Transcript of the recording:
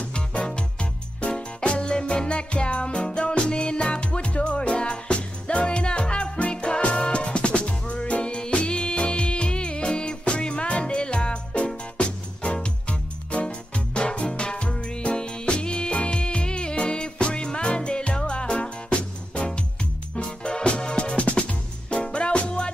Elimina camp down in a Pretoria, down in Africa. So free, free Mandela. Free, free Mandela. But I